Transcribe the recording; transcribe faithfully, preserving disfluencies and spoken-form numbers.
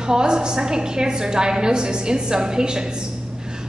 Cause second cancer diagnosis in some patients.